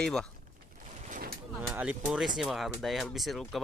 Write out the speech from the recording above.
Ba? Mga alipuris niya ba dahil harvester og.